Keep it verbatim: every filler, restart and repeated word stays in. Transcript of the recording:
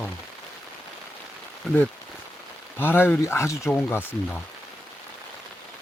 근데 발화율이 아주 좋은 것 같습니다.